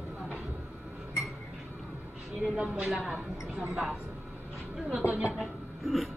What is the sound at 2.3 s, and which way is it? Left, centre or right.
Speech, centre.